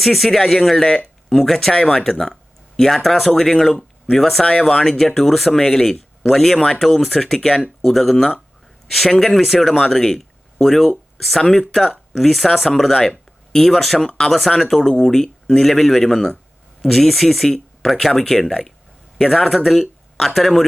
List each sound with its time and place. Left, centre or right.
0.0 s speech: centre
3.3 s speech: centre
6.6 s speech: centre
9.9 s speech: centre
10.2 s speech: centre
14.3 s speech: centre
19.5 s speech: centre